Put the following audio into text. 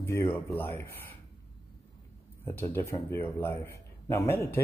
View of life. It's a different view of life. Now, meditation.